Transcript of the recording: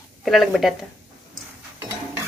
పిల్లలకి పెట్టేస్తా.